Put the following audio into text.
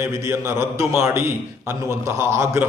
ವಿಧಿಯನ್ನ ರದ್ದು ಮಾಡಿ ಅನ್ನುವಂತಹ ಆಗ್ರಹ.